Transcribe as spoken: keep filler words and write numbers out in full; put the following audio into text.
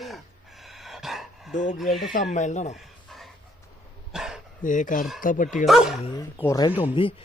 ഡോഗുകളുടെ സമ്മേളനമാണോ? ഏ കറുത്ത പട്ടികൾ കുറേ ടൊമ്പി.